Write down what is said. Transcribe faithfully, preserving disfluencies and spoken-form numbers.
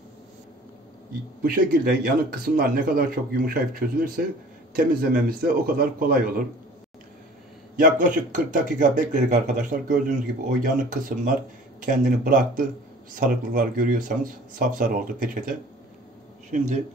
Bu şekilde yanık kısımlar ne kadar çok yumuşayıp çözülürse temizlememiz de o kadar kolay olur. Yaklaşık kırk dakika bekledik arkadaşlar. Gördüğünüz gibi o yanık kısımlar kendini bıraktı. Sarıklıklar görüyorsanız sapsarı oldu peçete. Şimdi